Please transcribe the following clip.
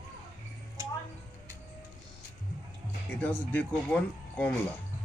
এটা হচ্ছে ডেকোপন কমলা।